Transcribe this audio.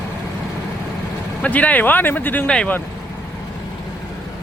มันจะได้วะนี่มันจะดึงได้บ่?